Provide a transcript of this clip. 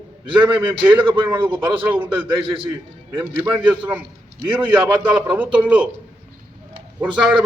నిజమే మేము చేయలేకపోయిన ఒక భరోసాగా ఉంటుంది. దయచేసి మేము డిమాండ్ చేస్తున్నాం, మీరు ఈ అబద్ధాల ప్రభుత్వంలో కొనసాగడం.